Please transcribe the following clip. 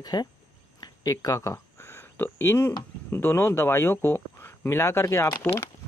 है एक्का का। तो इन दोनों दवाइयों को मिला करके आपको।